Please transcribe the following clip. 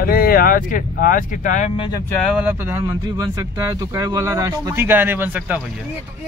अरे आज के टाइम में जब चाय वाला प्रधानमंत्री बन सकता है तो कैब वाला राष्ट्रपति का नहीं बन सकता भैया।